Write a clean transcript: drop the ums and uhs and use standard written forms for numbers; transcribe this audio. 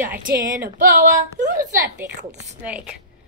Titanoboa. Who's that big little snake?